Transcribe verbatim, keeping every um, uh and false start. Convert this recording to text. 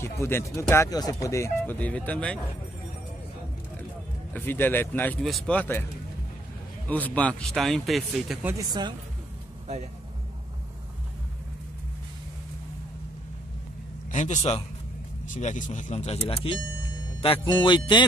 Aqui por dentro do carro, que você poder, poder ver também. Vidro elétrico nas duas portas. Os bancos estão em perfeita condição. Olha. Hein, pessoal? Deixa eu ver aqui se mostra a quilometragem dele aqui. Tá com oitenta.